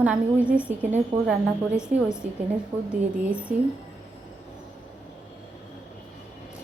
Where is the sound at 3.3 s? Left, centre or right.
Centre.